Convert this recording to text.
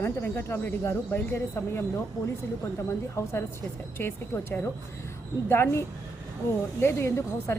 అనంత వెంకట్రామిరెడ్డి గారు బయలుదేరే సమయంలో పోలీసులు కొంతమంది హౌస్ అరెస్ట్ చేసేకి వచ్చారు. దాన్ని లేదు, ఎందుకు హౌస్ అరెస్ట్?